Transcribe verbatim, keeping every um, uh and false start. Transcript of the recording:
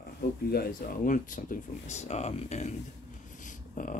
I hope you guys uh, learned something from this, um, and uh,